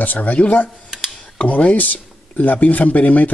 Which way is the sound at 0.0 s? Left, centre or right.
Left.